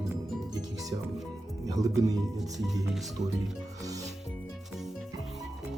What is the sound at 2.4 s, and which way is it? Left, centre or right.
Music, centre.